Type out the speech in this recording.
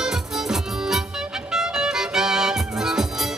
(no speech)